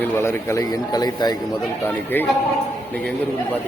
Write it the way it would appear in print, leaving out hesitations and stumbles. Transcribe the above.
வளரு கலை என் கலை தாய்க்கு முதல் காணிக்கை. இன்னைக்கு எங்க இருக்குன்னு.